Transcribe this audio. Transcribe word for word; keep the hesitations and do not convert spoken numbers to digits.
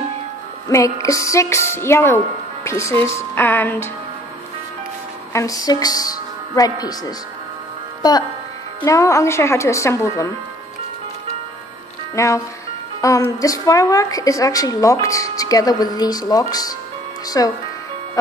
Make six yellow pieces and and six red pieces. But now I'm gonna show you how to assemble them. Now, um, this firework is actually locked together with these locks. So